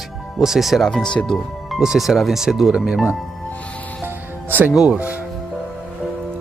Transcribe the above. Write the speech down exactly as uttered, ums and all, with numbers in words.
Você será vencedor. Você será vencedora, minha irmã. Senhor,